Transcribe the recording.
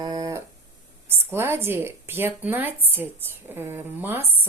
В складі 15 масел.